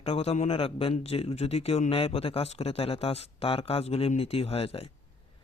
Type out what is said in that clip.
একটা কথা মনে রাখবেন যে যদি কেউ ন্যায়ের পথে কাজ করে তাহলে তার কাজগুলো এমনিতেই হয়ে যায়।